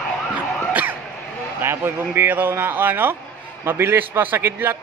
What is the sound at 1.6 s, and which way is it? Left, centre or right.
A man's voice, right.